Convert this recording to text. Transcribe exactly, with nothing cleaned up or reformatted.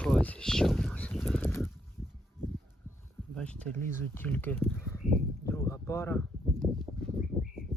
Ось що у нас. Бачите, лізуть тільки друга пара.